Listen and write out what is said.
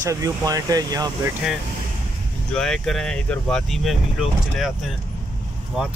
अच्छा view point है, यहाँ बैठें, इंजॉय करें। इधर वादी में भी लोग चले आते हैं वहाँ।